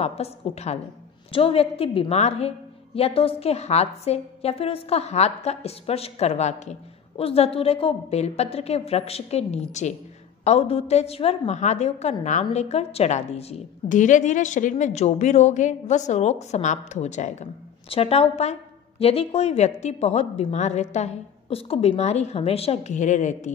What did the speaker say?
वापस उठा लें। जो व्यक्ति बीमार है या तो उसके हाथ से या फिर उसका हाथ का स्पर्श करवा के उस धतूरे को बेलपत्र के वृक्ष के नीचे अवधूतेश्वर महादेव का नाम लेकर चढ़ा दीजिए। धीरे धीरे शरीर में जो भी रोग है वह रोग समाप्त हो जाएगा। छठा उपाय, यदि कोई व्यक्ति बहुत बीमार रहता है, उसको बीमारी हमेशा घेरे रहती।